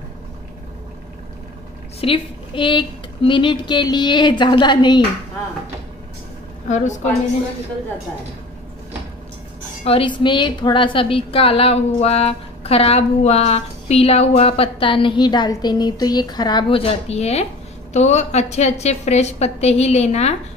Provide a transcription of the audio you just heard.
सिर्फ 1 मिनट के लिए, ज़्यादा नहीं। हाँ। और उसको मैंने पानी पूरा निकल जाता है। और इसमें थोड़ा सा भी काला हुआ, खराब हुआ, पीला हुआ पत्ता नहीं डालते, नहीं तो ये खराब हो जाती है। तो अच्छे अच्छे फ्रेश पत्ते ही लेना।